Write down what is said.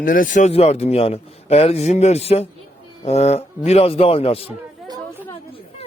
Annene söz verdim yani. Eğer izin verirse biraz daha oynarsın.